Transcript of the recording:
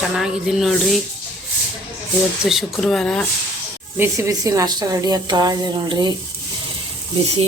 ಚೆನ್ನಾಗಿದ್ದೀನಿ ನೋಡ್ರಿ. ಇವತ್ತು ಶುಕ್ರವಾರ, ಬಿಸಿ ಬಿಸಿ ನಾಷ್ಟ ರೆಡಿ ಆಗ್ತಾ ಇದೆ ನೋಡ್ರಿ. ಬಿಸಿ.